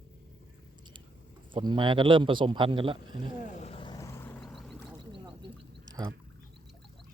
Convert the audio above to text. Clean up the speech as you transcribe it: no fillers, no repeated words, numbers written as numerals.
ฝนมาก็เริ่มผสมพันธุ์กันละนะ เออ เอาอึ่งเราดิ ครับ